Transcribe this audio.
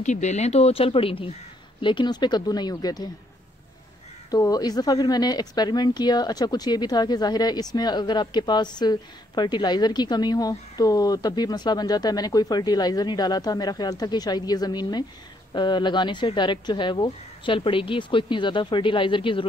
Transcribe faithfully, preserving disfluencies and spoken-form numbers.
की बेलें तो चल पड़ी थी लेकिन उस पर कद्दू नहीं उगे थे। तो इस दफ़ा फिर मैंने एक्सपेरिमेंट किया। अच्छा, कुछ ये भी था कि ज़ाहिर है इसमें अगर आपके पास फर्टिलाइज़र की कमी हो तो तब भी मसला बन जाता है। मैंने कोई फर्टिलाइज़र नहीं डाला था, मेरा ख्याल था कि शायद ये ज़मीन में लगाने से डायरेक्ट जो है वो चल पड़ेगी, इसको इतनी ज़्यादा फर्टिलाइज़र की ज़रूरत।